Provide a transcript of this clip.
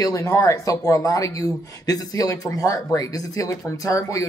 Healing heart. So for a lot of you, this is healing from heartbreak. This is healing from turmoil.